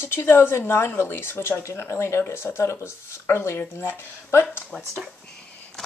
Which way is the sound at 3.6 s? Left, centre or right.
Left.